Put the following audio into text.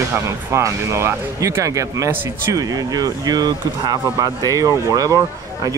Having fun, you know. You can get messy too. You could have a bad day or whatever, and you.